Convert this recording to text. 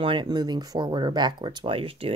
Want it moving forward or backwards while you're doing.